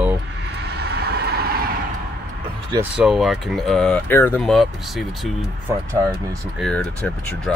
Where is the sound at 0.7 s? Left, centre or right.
Right.